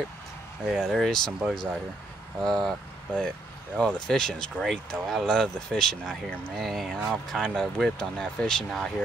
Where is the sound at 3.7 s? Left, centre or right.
Centre.